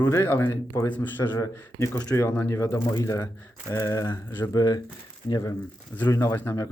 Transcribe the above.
Rury, ale powiedzmy szczerze, nie kosztuje ona nie wiadomo ile, żeby, nie wiem, zrujnować nam jakoś.